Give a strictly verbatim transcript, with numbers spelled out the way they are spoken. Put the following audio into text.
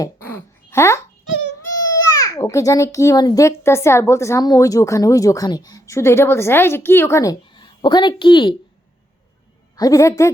হ্যাঁ, ওকে জানি কি মানে দেখতেছে আর বলতেছে আম্মু ওই যে ওখানে, ওই যে ওখানে, শুধু এটা বলতেছে। এই যে কি ওখানে, ওখানে কি? আলবি দেখ দেখ।